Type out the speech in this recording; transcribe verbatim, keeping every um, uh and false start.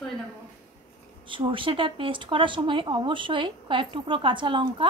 করে নেব। সর্ষেটা পেস্ট করার সময় অবশ্যই কয়েক টুকরো কাঁচা লঙ্কা।